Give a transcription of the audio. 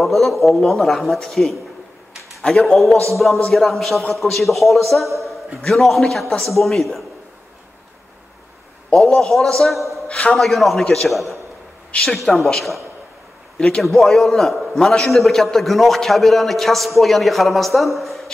Birodarlar, Allohning rahmati keng. Agar Alloh siz bilan bizga rahm shafqat qilishni xohlasa, gunohni kattasi bo'lmaydi. Alloh xohlasa hamma gunohni kechiradi, shirkdan boshqa. Lekin bu ayolni mana shunday bir katta gunoh kabirani kasb qilganiga qaramasdan.